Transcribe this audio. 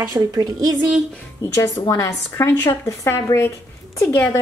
Actually pretty easy. You just want to scrunch up the fabric together.